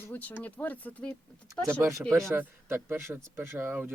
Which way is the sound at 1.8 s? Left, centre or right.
Right.